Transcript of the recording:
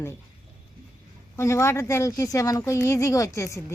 కొంచెం వాటర్ తెల్లి తీసామనుకో ఈజీగా వచ్చేసిద్ది.